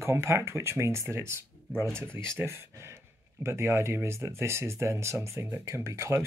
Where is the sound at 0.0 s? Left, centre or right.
Right.